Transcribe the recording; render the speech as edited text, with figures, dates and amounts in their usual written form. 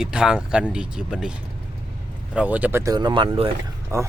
ติดทางกันดีกี่บัดนี้ เราก็จะไปเติมน้ำมันด้วย เอา